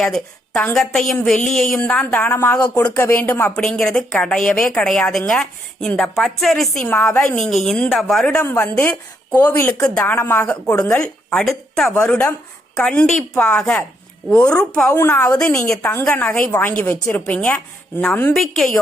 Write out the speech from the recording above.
தங்கத்தையும் வெள்ளியையும் தான் தானமாக கொடுக்க வேண்டும் அப்படிங்கிறது கிடையவே கிடையாதுங்க. இந்த பச்சரிசி மாவை நீங்க இந்த வருடம் கோவிலுக்கு தானமாக கொடுங்கள். அடுத்த வருடம் கண்டிப்பாக ஒரு பவுனாவது நீங்க தங்க நகை வாங்கி வச்சிருப்பீங்க. நம்பிக்கையோ.